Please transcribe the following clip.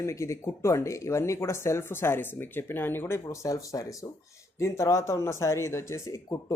మీకు ఇది కుట్టు అండి. ఇవన్నీ కూడా సెల్ఫ్ శారీస్, మీకు చెప్పినవన్నీ కూడా ఇప్పుడు సెల్ఫ్ శారీస్. దీని తర్వాత ఉన్న శారీ ఇది వచ్చేసి కుట్టు.